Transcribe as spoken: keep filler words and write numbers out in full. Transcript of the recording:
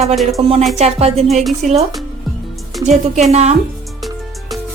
আবার এরকম মনে হয় চার পাঁচ দিন হয়ে গেছিল, যেহেতু কেনা আম।